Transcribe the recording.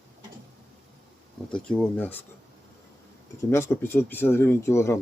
Отаке о м'яско. Таке м'яско 550 гривень кілограм.